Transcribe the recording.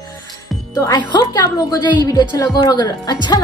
तो I hope कि आप लोगों को जो ये वीडियो अच्छा लगा, और अगर अच्छा